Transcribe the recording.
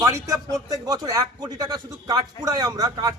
বাড়িতে প্রত্যেক বছর 1 কোটি টাকা শুধু কাঠ পুড়াই আমরা, কাঠ।